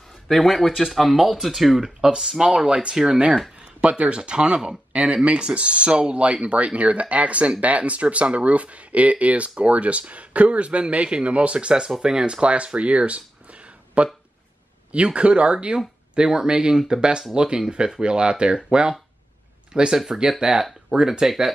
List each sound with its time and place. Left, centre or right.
0.3 s speech: centre
1.8 s speech: centre
4.9 s speech: right
15.0 s speech: right